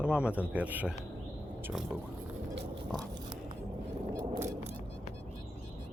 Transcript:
To mamy ten pierwszy. Gdzie on był? O.